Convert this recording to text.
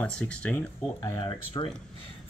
16 or ARX3.